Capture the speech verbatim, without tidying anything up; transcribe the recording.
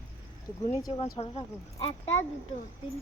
তুই গুনেছি ওখানে ছটা ঠাকুর? একটা, দুটো, তিনটে।